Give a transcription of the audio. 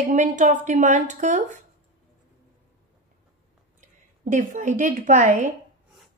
Segment of demand curve divided by